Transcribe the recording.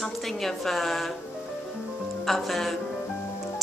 Something of a